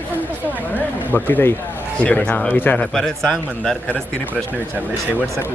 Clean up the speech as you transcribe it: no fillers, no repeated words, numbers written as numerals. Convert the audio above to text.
भक्तीताई इकडे, हां, विचार आता. परत सांग मंदार, खरंच तिने प्रश्न विचारलाय शेवटचा.